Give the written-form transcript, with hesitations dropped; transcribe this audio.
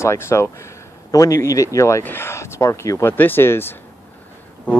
Like so. And when you eat it, you're like, it's barbecue. But this is